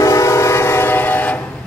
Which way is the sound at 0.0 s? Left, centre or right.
Left.